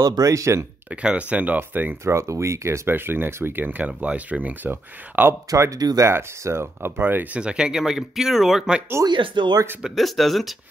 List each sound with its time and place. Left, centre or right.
0.0 s speech: right
1.0 s speech: right
2.0 s speech: right
2.9 s speech: right
5.6 s speech: right
6.0 s speech: right
7.0 s speech: right
7.3 s speech: centre
9.0 s speech: right
9.8 s speech: centre